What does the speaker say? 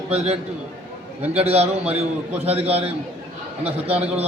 President Venkat గారు మరియు కోశాధికారి అన్న సత్యనారాయణ గౌడ్.